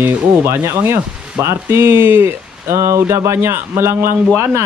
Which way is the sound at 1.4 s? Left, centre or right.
Right.